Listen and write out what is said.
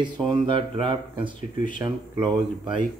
On the draft constitution clause by.